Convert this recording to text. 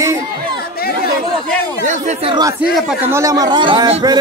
Él se cerró así para que no le amarrara.